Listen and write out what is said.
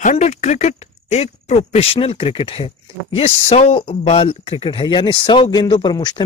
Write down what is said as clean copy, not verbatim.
100 cricket एक professional cricket है। ये 100 बॉल क्रिकेट है, यानी 100 गेंदों पर मुश्तमिल।